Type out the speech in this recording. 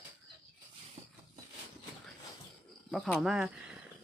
บ่เข้ามา